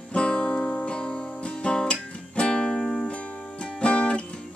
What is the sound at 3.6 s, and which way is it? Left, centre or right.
Music, left.